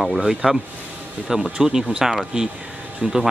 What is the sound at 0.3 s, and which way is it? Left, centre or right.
Speech, centre.